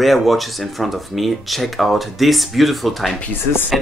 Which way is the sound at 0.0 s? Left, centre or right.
Centre.